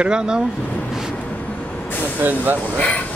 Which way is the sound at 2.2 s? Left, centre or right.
Right.